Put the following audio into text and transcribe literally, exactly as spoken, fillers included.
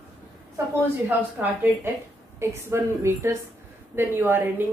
Suppose you have started at x one meters, then you are ending.